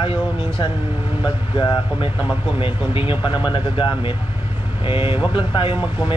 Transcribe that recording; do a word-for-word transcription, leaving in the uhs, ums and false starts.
Tayo minsan mag-comment na mag-comment kung di nyo pa naman nagagamit, eh wag lang tayo mag-comment.